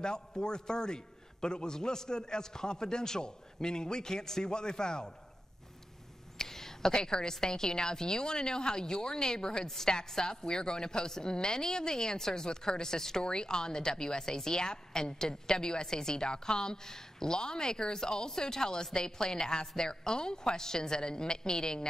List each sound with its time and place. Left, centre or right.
0.0 s a woman's voice: left
6.3 s a sound: centre
6.9 s a woman's voice: left